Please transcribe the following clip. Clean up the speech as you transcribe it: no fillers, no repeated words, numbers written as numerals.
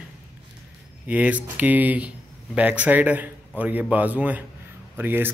ये इसकी back side है और ये बाजू है और ये।